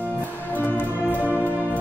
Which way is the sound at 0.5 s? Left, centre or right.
Left.